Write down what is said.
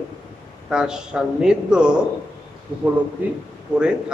তার সান্নিধ্য উপলব্ধি করে।